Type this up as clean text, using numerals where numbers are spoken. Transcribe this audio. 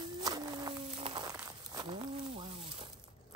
Oh, wow.